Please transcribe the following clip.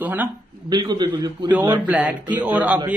तो है ना, बिल्कुल बिल्कुल, ये पूरी प्योर ब्लैक थी और अब।